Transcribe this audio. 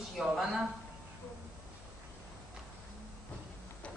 Jovana.